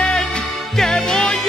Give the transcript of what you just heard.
Que voy.